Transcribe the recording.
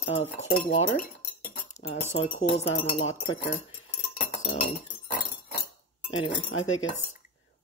of cold water, so it cools down a lot quicker. So anyway, I think it's